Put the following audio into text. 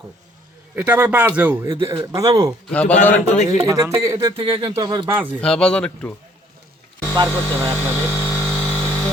এটা আবার বাজেও, বাজাবো। হ্যাঁ, বাজান একটু। এটার থেকে কিন্তু আবার বাজে। হ্যাঁ, বাজান একটু। পার করতে হয় আপনাদের।